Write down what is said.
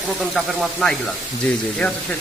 পুরাতন চাপের মাছ নাই গ্লাস। জি জি। এই হচ্ছে।